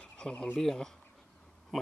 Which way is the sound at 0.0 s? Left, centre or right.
Centre.